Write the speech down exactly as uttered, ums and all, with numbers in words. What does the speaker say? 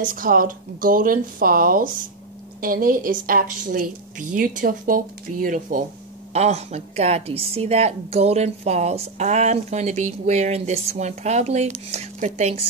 It's called Golden Falls, and it is actually beautiful, beautiful. Oh my God, do you see that? Golden Falls. I'm going to be wearing this one probably for Thanksgiving.